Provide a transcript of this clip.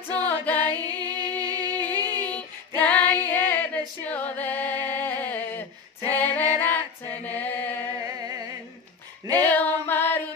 Ngai, Ngai hĩndĩ ciothe, tene na tene. Nĩo.